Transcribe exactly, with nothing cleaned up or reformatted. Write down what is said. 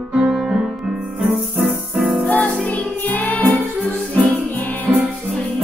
贺新年，祝新年，新。